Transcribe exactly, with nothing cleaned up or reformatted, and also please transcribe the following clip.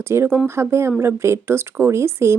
যেরকমভাবে আমরা bread toast করি, সেম।